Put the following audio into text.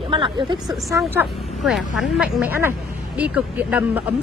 Những bạn nào yêu thích sự sang trọng, khỏe khoắn, mạnh mẽ này, đi cực kỳ đầm và ấm.